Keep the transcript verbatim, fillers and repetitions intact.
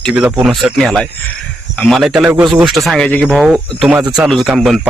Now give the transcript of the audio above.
टीव्हीचा पूर्ण सेट नेलाय. मला त्याला एक गोष्ट सांगायची की भाऊ, तू माझं चालूच काम बंद.